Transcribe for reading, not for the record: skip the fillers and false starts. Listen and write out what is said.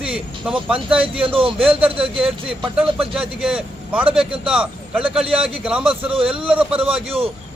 ನಮ್ಮ ಪಂಚಾಯಿತಿಯನ್ನು ಮೇಲ್ದರ್ಜೆಗೆ ಏರಿಸಿ ಪಟ್ಟಣ ಪಂಚಾಯಿತಿಗೆ ಮಾಡಬೇಕಂತ ಕಳಕಳಿಯಾಗಿ ಗ್ರಾಮಸ್ಥರು ಎಲ್ಲರ ಪರವಾಗಿಯೂ.